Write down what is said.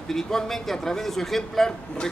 Espiritualmente a través de su ejemplar.